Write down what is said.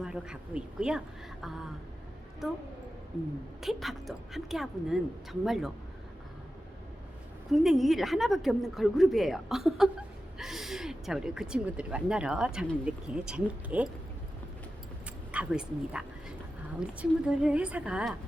하러 가고 있고요. 또 케이팝도 함께하고는 정말로 국내 유일 하나밖에 없는 걸그룹이에요. 자, 우리 그 친구들을 만나러 저는 이렇게 재밌게 가고 있습니다. 우리 친구들 회사가